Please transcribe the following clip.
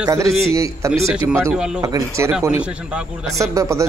Kadiri CI Tammisetti Madhu అక్కడికి చేరుకొని అసభ్య పద.